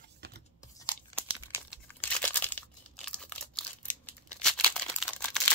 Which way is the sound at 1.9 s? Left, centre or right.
Centre.